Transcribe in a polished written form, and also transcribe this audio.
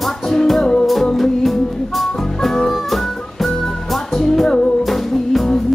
Watching over me, watching over me.